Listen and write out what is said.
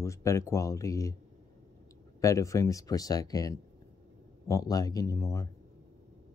Better quality, better frames per second, won't lag anymore.